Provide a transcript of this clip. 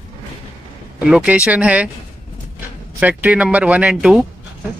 Location है factory number 1 and 2।